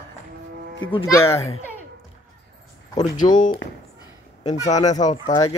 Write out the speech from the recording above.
कि कुछ गया है। और जो इंसान ऐसा होता है कि।